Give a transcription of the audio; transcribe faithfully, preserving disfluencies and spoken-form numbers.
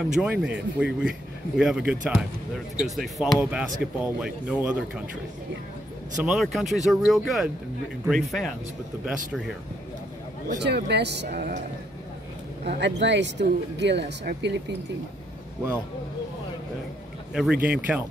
Join me. We, we, we have a good time because they follow basketball like no other country. Yeah. Some other countries are real good and, and great fans, but the best are here. What's your best uh, uh, advice to Gilas, our Philippine team? Well, every game counts.